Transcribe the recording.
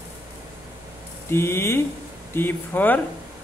T, T for.